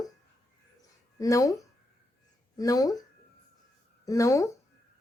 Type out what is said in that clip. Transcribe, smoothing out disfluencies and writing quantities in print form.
9 9 9.